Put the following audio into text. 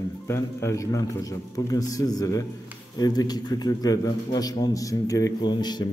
Ben Ercüment Hoca. Bugün sizlere evdeki kötülüklerden ulaşmanız için gerekli olan işlemi